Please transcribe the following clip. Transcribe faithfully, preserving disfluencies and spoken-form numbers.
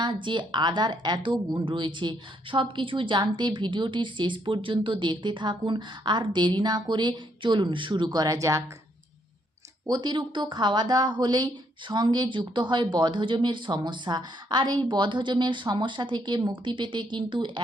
যে আদার এত গুণ রয়েছে। সব কিছু জানতে ভিডিওটির শেষ পর্যন্ত দেখতে থাকুন, আর দেরি না করে চলুন শুরু করা যাক। অতিরিক্ত খাওয়া দাওয়া হলেই সঙ্গে যুক্ত হয় বদহজমের সমস্যা, আর এই বদহজমের সমস্যা থেকে মুক্তি পেতে কিন্তু।